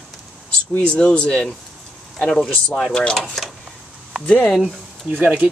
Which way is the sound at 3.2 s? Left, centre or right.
Centre.